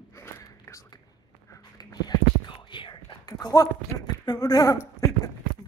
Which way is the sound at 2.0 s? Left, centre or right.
Left.